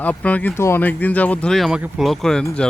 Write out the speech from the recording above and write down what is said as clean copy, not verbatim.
আপনারা কিন্তু অনেক দিন যাবত ধরেই আমাকে ফলো করেন, যারা।